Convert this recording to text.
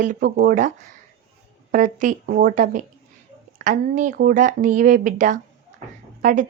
గెలుపు కూడా, ప్రతి ఓటమి అన్నీ కూడా నీవే బిడ్డ. పడి.